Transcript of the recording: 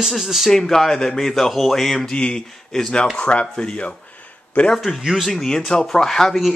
This is the same guy that made the whole AMD is now crap video. But after using the Intel having an